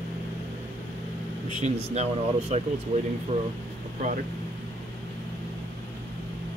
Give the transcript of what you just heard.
Machine is now in auto cycle. It's waiting for a product.